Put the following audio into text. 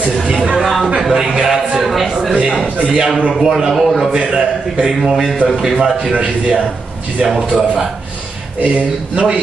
Sentito, lo ringrazio e gli auguro buon lavoro per il momento in cui immagino ci sia molto da fare. Noi